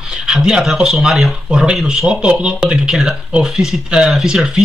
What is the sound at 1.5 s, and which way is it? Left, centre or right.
Speech, centre.